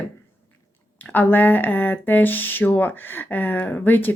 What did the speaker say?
Але те, що витік.